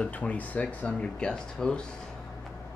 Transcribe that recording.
26. I'm your guest host,